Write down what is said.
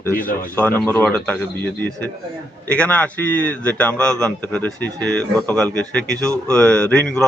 6 নম্বর ওয়ার্ডে তাকে বিয়ে দিয়েছে। এখানে আসি যেটা আমরা জানতে পেরেছি, সে গতকালকে সে কিছু ঋণগ্রস্ত।